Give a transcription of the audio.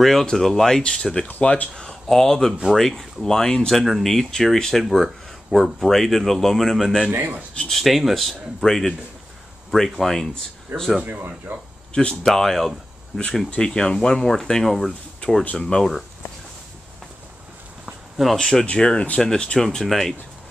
Rail to the lights to the clutch, all the brake lines underneath, Jerry said were braided aluminum and then stainless braided brake lines. So New on it, Joe. Just dialed. I'm just going to take you on one more thing over towards the motor. Then I'll show Jerry and send this to him tonight.